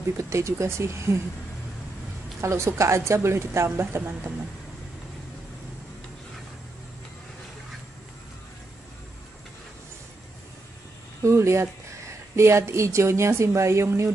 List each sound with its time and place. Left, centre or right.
0.2 s speech: right
2.4 s speech: right
11.2 s speech: right